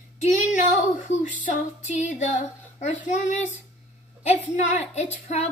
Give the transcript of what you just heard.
Do you know who Salty the Earthworm is? If not, it's probably